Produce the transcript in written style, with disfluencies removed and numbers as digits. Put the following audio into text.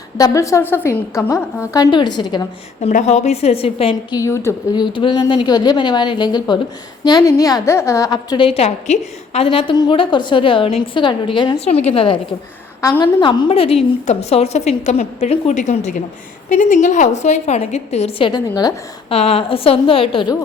Double source of income കണ്ടുപിടിച്ചിരിക്കണം. നമ്മുടെ hobbies വെച്ച് ഇപ്പോൾ എനിക്ക് യൂട്യൂബിൽ നിന്ന് എനിക്ക് വലിയ വരുമാനം ഇല്ലെങ്കിൽ പോലും ഞാൻ ഇനി അത് up to date ആക്കി അതിനകത്തും കൂടെ കുറച്ചൊരു ഏർണിങ്സ് കണ്ടുപിടിക്കാൻ ഞാൻ ശ്രമിക്കുന്നതായിരിക്കും. അങ്ങനെ നമ്മുടെ ഒരു income, source of income എപ്പോഴും കൂട്ടിക്കൊണ്ടിരിക്കണം. പിന്നെ നിങ്ങൾ ഹൗസ് വൈഫ് ആണെങ്കിൽ തീർച്ചയായിട്ടും നിങ്ങൾ സ്വന്തമായിട്ടൊരു